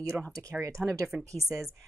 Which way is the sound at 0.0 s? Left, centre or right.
Right.